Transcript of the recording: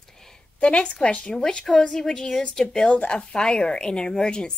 The next question, which cozy would you use to build a fire in an emergency?